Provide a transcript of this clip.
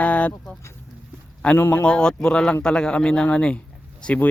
Ano, mang-ootbura lang talaga kami ng ano eh. Sibuyas.